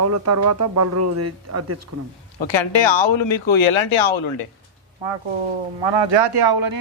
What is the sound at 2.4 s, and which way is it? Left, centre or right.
Speech, left.